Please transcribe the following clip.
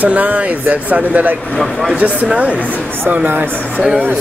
So nice. That's something that like, they're just so nice. So nice. So nice.